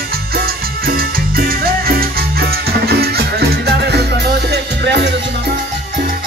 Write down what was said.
Felicidades esta noche, cumpleaños de su mamá.